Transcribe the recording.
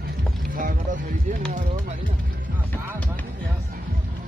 চাহ কথা থৈ দিয়ে। আৰু মাৰি না।